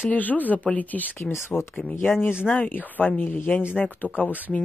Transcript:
Слежу за политическими сводками, я не знаю их фамилии, я не знаю, кто кого сменил.